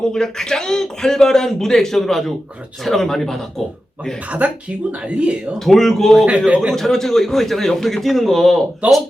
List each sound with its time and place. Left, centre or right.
0.0 s a man's voice: centre
4.3 s speech: right
5.5 s a man's voice: centre
6.2 s speech: right
6.7 s a man's voice: centre
8.8 s speech: right